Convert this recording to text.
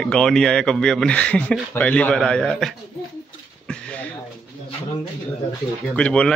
गांव नहीं आया कभी अपने, पहली बार आया। कुछ बोलना।